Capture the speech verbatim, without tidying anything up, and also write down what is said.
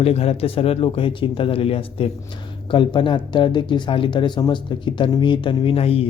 घरातले सर्व लोक हे चिंता झालेली असते. कल्पना आत्याला देखील सायलीद्वारे समजतं की तन्वी ही तन्वी नाही.